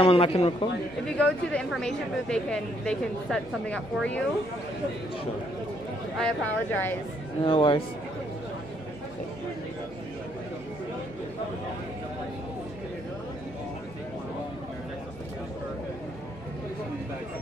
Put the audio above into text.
Someone I can record? If you go to the information booth, they can set something up for you. Sure. I apologize. No worries.